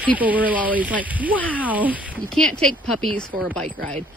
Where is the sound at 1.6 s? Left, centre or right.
Centre.